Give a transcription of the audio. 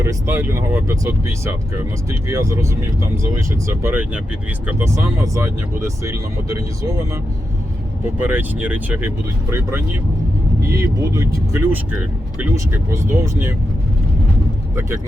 Рестайлінгова 550. Наскільки я зрозумів, там залишиться передня підвіска та сама, задня буде сильно модернізована, поперечні рычаги будуть прибрані і будуть клюшки поздовжні, так як